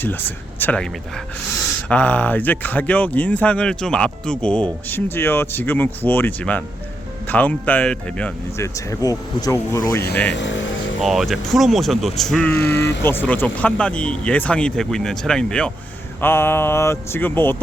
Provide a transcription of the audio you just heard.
딜러스 차량입니다. 이제 가격 인상을 좀 앞두고 심지어 지금은 9월이지만 다음 달 되면 이제 재고 부족으로 인해 이제 프로모션도 줄 것으로 좀 판단이 예상이 되고 있는 차량인데요. 지금 뭐 어떤